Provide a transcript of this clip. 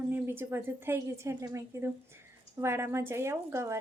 ને બીજું બધું થઈ ગયું છે, એટલે મેં કીધું વાડામાં જઈ આવું ગવાર.